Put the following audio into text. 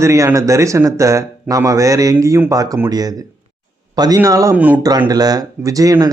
மாதிரியான தரிசனத்தை நாம் வேற எங்கேயும் பார்க்க முடியாது. 14ஆம் நூற்றாண்டில் விஜயநகர.